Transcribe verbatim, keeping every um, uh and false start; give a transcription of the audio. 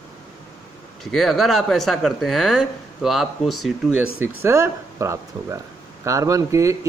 ठीक है, अगर आप ऐसा करते हैं तो आपको सी to H six प्राप्त होगा। कार्बन के।